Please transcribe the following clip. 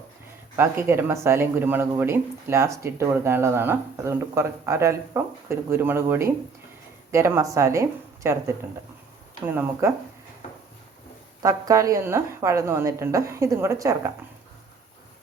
ബാക്കി ഗരം മസാലയും കുരുമുളക് പൊടിയും ലാസ്റ്റ് ഇട്ട് കൊടുക്കാനുള്ളതാണ്. അതുകൊണ്ട് ഒരല്പം ഒരു കുരുമുളക് പൊടിയും ഗരം മസാലയും ചേർത്തിട്ടുണ്ട്. ഇനി നമുക്ക് തക്കാളി ഒന്ന് വഴന്ന് വന്നിട്ടുണ്ട്, ഇതും കൂടെ ചേർക്കാം.